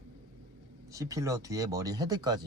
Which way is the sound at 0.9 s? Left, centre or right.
Centre.